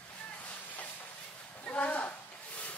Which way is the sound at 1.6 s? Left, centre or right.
Left.